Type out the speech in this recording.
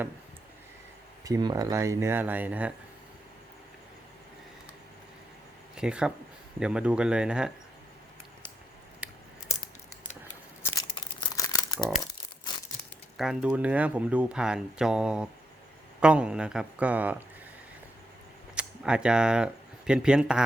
พิมพ์อะไรเนื้ออะไรนะฮะ โอเคครับ เดี๋ยวมาดูกันเลยนะฮะ ก็ การดูเนื้อผมดูผ่านจอ กล้องนะครับ ก็ อาจจะเพี้ยนตา